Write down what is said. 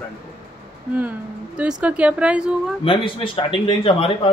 Brand को। तो इसका क्या प्राइस होगा? मैम इसमें स्टार्टिंग रेंज हमारे पास।